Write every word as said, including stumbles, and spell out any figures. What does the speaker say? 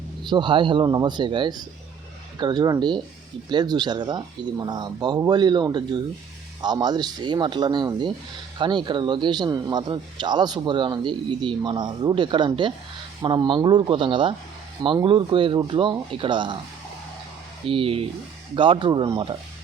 So hi hello నమస్తే guys. ఇక్కడ చూడండి, ఈ ప్లేస్ చూశారు కదా, ఇది మన బాహుబలిలో ఉంటుంది చూడు, ఆ మాదిరి సేమ్ అట్లానే ఉంది. కానీ ఇక్కడ లొకేషన్ మాత్రం చాలా సూపర్గా ఉంది. ఇది మన రూట్ ఎక్కడంటే మనం మంగళూరుకు పోతాం కదా, మంగళూరుకు పోయే రూట్లో ఇక్కడ ఈ ఘాట్ రూట్ అనమాట.